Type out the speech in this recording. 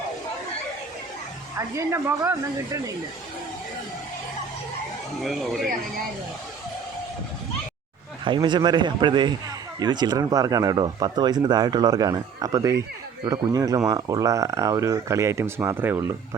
അർജുന്റെ മുഖമൊന്നും കിട്ടണില്ല. ഹായ് മച്ചന്മാരെ, അപ്പോഴത്തേ ഇത് ചിൽഡ്രൻ പാർക്കാണ് കേട്ടോ. 10 വയസ്സിന് താഴെട്ടുള്ളവർക്കാണ്. അപ്പോൾ ദേ ഇവിടെ കുഞ്ഞുങ്ങൾക്ക് ഉള്ള ആ ഒരു കളി ഐറ്റംസ് മാത്രമേ ഉള്ളൂ.